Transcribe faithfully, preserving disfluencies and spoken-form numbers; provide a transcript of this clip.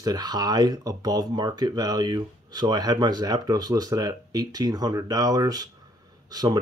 High above market value. So I had my Zapdos listed at eighteen hundred dollars. Somebody